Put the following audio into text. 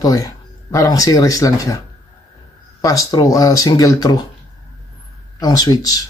To eh. Parang series lang siya. Pass through, single through ang switch.